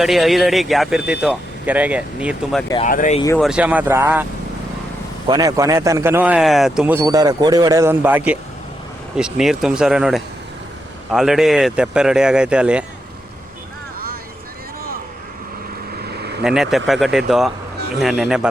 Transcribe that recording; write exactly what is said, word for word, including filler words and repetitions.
ಅಡಿ ಐದು ಅಡಿ ಗ್ಯಾಪ್ ಇರ್ತಿತ್ತು ಕೆರೆಗೆ ನೀರು ತುಂಬಕ್ಕೆ. ಆದರೆ ಈ ವರ್ಷ ಮಾತ್ರ ಕೊನೆ ಕೊನೆ ತನಕನೂ ತುಂಬಿಸ್ಬಿಟ್ಟವ್ರೆ. ಕೋಡಿ ಹೊಡೆಯೋದು ಒಂದು ಬಾಕಿ. ಇಷ್ಟು ನೀರು ತುಂಬಿಸವ್ರೆ ನೋಡಿ. ಆಲ್ರೆಡಿ ತೆಪ್ಪೆ ರೆಡಿ ಆಗೈತೆ ಅಲ್ಲಿ. ನಿನ್ನೆ ತೆಪ್ಪೆ ಕಟ್ಟಿದ್ದು, ನಿನ್ನೆ.